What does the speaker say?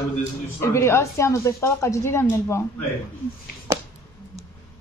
ال periosteum تضيف طبقة جديدة من ال bone. أيوه.